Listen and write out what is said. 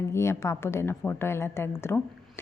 ಆ ಪಾಪುದೇನೋ ಫೋಟೋ ಎಲ್ಲ ತೆಗೆದ್ರು.